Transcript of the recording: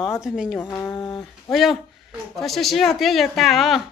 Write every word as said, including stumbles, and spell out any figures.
Đó thì mình nhỏ. Ôi yo, ta sẽ xíu tiếng giờ ta.